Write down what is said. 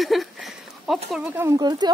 Of করবো কেমন করে? তুই।